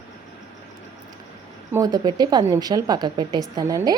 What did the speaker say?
మూత పెట్టి 10 నిమిషాలు పక్కకు పెట్టేస్తానండి.